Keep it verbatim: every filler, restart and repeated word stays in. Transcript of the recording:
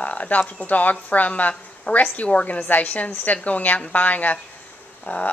Adoptable dog from a, a rescue organization instead of going out and buying a, uh,